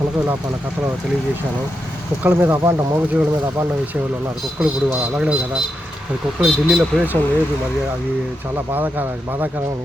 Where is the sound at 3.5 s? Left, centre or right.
Right.